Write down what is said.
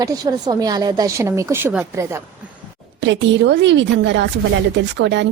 వెంకటేశ్వర స్వామి ఆలయ దర్శనం మీకు శుభప్రదం. ప్రతిరోజు ఈ విధంగా రాశి ఫలాలు తెలుసుకోవడానికి.